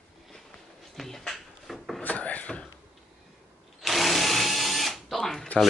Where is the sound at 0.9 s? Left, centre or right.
Centre.